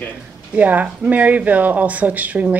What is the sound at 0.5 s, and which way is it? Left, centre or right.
Speech, right.